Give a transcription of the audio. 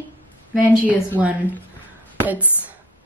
Vanjie is one. It's